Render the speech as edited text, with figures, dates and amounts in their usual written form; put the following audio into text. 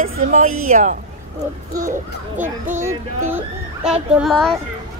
石墨一哦。